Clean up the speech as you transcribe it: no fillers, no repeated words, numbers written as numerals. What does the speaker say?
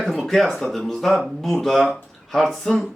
Takımı kıyasladığımızda burada Hearts'ın